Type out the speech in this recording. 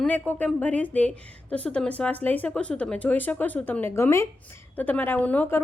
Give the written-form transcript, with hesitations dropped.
તમને કોક એમ ભરી દે તો શું તમે શ્વાસ લઈ શકો? શું તમે જોઈ શકો? શું તમને ગમે? તો તમારે આવું ન કરવું.